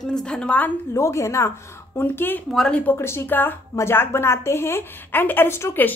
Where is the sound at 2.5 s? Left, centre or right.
Centre.